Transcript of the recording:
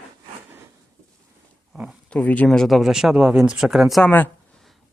O, tu widzimy, że dobrze siadła, więc przekręcamy.